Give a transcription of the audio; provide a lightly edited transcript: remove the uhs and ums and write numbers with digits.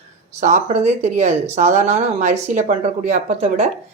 சாப்பிட்றதே தெரியாது. சாதாரண நம்ம அரிசியில் பண்ணுறக்கூடிய அப்பத்தை விட.